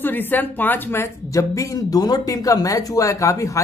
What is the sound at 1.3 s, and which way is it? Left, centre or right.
Speech, left.